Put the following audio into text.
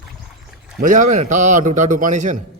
મજા આવે ને? ટાઢું ટાઢું પાણી છે ને.